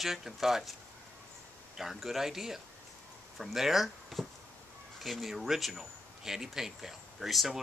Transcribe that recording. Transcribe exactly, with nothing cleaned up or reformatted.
And thought, darn good idea. From there came the original Handy Paint Pal. Very similar.